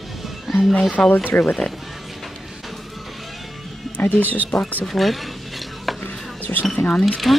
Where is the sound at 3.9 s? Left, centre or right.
Left.